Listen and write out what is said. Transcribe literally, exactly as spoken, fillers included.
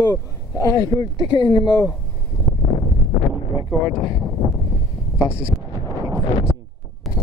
I don't take it anymore. New record, fastest eight fourteen.